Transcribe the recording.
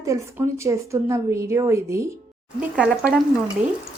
తెలుసుకుని చేస్తున్న వీడియో ఇది. పిండి కలపడం నుండి.